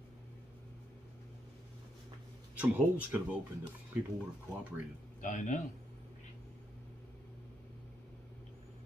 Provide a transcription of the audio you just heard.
Some holes could have opened if people would have cooperated. I know.